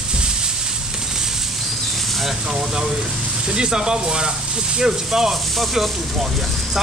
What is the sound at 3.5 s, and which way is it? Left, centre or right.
Speech, centre.